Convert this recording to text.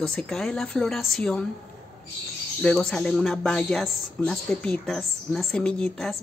Se cae la floración, luego salen unas bayas, unas pepitas, unas semillitas.